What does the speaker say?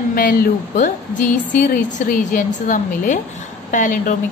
MN loop GC rich regions തമ്മിൽ palindromic.